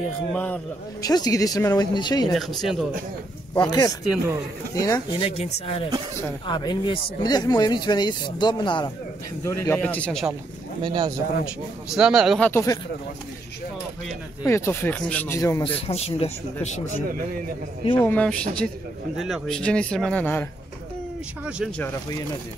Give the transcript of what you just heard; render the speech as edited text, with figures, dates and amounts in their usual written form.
Marra. Mecḥal tegg iselman wa tni cayna? Ina 50 duru. Waqir. Ina 60 duru. Ina? Ina ggin 9000. 400. Mliḥ, lmuhim, yetban-iyi tfeḍḍa men ɛra. Lḥemdu lillah. Ya Rebbi, إن شاء الله. Mani ɛezzu xranc. Slama, ɛdu xa Tufiq. Xuya Tufiq, mec tǧid a uma, ṣṣeḥḥa mliḥ, kulci mezyan. Iwa, ma mec tǧid? Lḥemdu lillah, xuya. Mec ǧan iselman nhar-a? Ci ḥaja nǧar, a xuya Nadir.